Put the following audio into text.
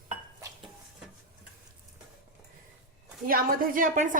यामध्ये जे आपण